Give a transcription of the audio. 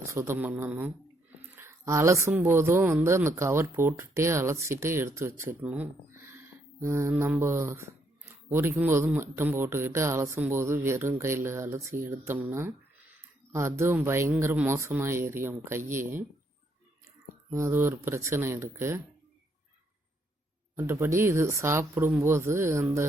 சுத்தம் பண்ணணும். அலசும் போதும் வந்து அந்த கவர் போட்டுகிட்டே அலசிட்டு எடுத்து வச்சிடணும். நம்ம உரிக்கும் போது மட்டும் போட்டுக்கிட்டு அலசும் போது வெறும் கையில் அலசி எடுத்தோம்னா அதுவும் பயங்கர மோசமாக எரியும் கையை. அது ஒரு பிரச்சனை இருக்குது. மற்றபடி இது சாப்பிடும்போது அந்த